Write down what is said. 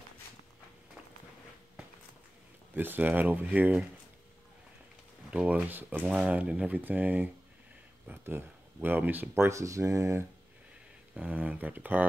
This side over here, doors aligned and everything. About to weld me some braces in. Got the car.